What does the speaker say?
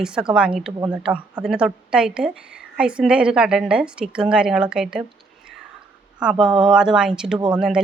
ഐസൊക്കെ വാങ്ങിയിട്ട് പോകുന്നു കേട്ടോ. അതിന് തൊട്ടായിട്ട് ഐസിന്റെ ഒരു കട ഉണ്ട്, സ്റ്റിക്കും കാര്യങ്ങളൊക്കെ ആയിട്ട്. അപ്പോൾ അത് വാങ്ങിച്ചിട്ട് പോകുന്നു. എന്തായാലും.